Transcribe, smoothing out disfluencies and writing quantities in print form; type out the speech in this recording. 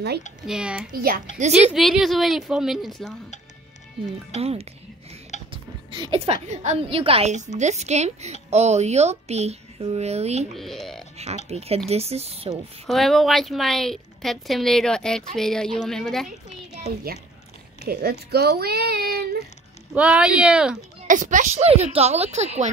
Light? Yeah. Yeah. This video is already 4 minutes long. Okay. It's fine. It's fine. You guys, this game, oh, you'll be really happy because this is so fun. Whoever watched my Pet Simulator X video, you remember that? Oh, yeah. Okay, let's go in. Where are you? Especially the doll looks like one.